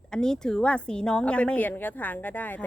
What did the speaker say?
อันนี้ถือว่าสีน้อง เอา ยังไม่ ไปเปลี่ยนกระถางก็ได้